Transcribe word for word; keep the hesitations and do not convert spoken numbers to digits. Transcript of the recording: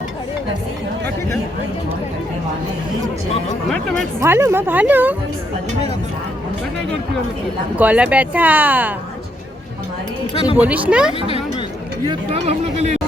ভালো মা, ভালো। গলা ব্যথা, তুই বলিস না। ये सब हम लोग के लिए।